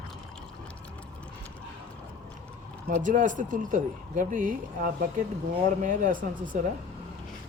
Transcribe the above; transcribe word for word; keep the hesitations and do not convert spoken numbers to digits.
మధ్యలో వేస్తే తులుతుంది కాబట్టి ఆ బకెట్ గోడ మీద వేస్తాను చూసారా.